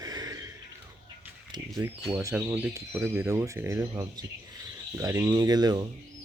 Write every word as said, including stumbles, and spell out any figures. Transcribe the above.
কিন্তু এই কুয়াশার মধ্যে কী করে বেরোবো সেটাই তো ভাবছি। গাড়ি নিয়ে গেলেও।